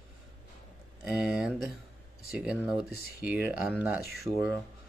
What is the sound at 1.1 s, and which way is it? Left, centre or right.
Speech, centre.